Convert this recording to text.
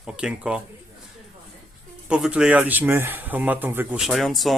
Okienko. Powyklejaliśmy matą wygłuszającą.